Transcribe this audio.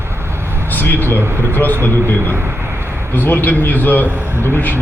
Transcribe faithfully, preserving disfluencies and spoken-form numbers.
Світла, прекрасна людина. Дозвольте мені за дорученням.